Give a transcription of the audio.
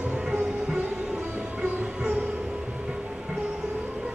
(no speech)